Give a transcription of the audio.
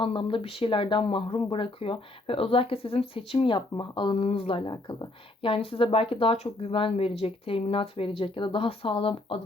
Anlamda bir şeylerden mahrum bırakıyor ve özellikle sizin seçim yapma alanınızla alakalı. Yani size belki daha çok güven verecek, teminat verecek ya da daha sağlam adım.